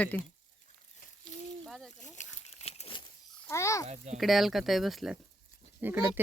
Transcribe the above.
इकडे अलकाताई बसल्यात, इकडे ते.